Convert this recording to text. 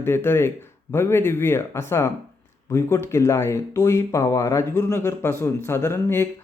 तर एक भव्य दिव्य असा भुईकोट किल्ला आहे, तोही पाहावा. राजगुरुनगरपासून साधारण एक.